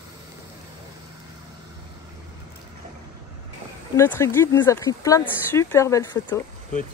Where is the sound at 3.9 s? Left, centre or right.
Centre.